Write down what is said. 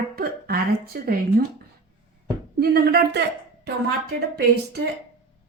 അരച്ച് കഴിഞ്ഞു. ഇനി നിങ്ങളുടെ അടുത്ത് ടൊമാറ്റോയുടെ പേസ്റ്റ്.